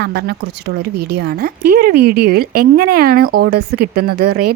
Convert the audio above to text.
ഹാമ്പറിനെ കുറിച്ചിട്ടുള്ളൊരു video ആണ്. ഈ ഒരു വീഡിയോയിൽ എങ്ങനെയാണ് ഓർഡേഴ്സ് കിട്ടുന്നത്, റേറ്റ്